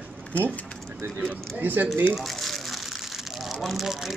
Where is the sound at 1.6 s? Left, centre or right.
Right.